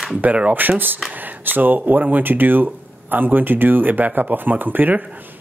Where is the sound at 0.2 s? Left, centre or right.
Right.